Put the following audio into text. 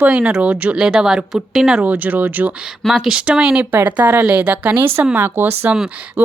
రోజు లేదా వారు పుట్టిన రోజు మాకు ఇష్టమైనవి పెడతారా లేదా, కనీసం మా కోసం.